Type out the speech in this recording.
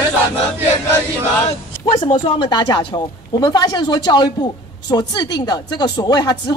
转门变任意门。为什么说他们打假球？我们发现说教育部所制定的这个所谓他之后。